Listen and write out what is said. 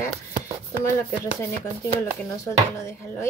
Toma lo que resuene contigo, lo que no suéltalo, déjalo.